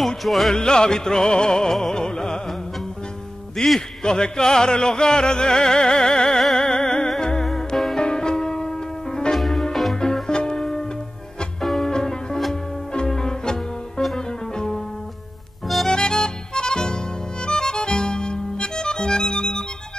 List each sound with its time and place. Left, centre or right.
0.2 s music: centre
0.6 s music: centre
3.5 s music: centre
4.0 s music: centre
7.4 s music: centre
8.0 s music: centre
10.2 s music: centre
11.6 s music: centre
11.9 s music: centre
15.9 s music: left